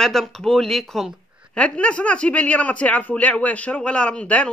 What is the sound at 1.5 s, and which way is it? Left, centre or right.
Speech, left.